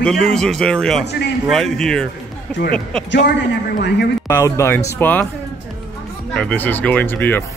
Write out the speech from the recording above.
The losers area. What's your name? Right here. Jordan. Jordan, everyone. Here we go. Cloud9 Spa. And this is going to be a